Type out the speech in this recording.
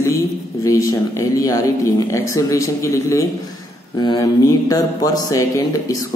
Acceleration, LERATM, acceleration की लिख ले मीटर पर सेकेंड।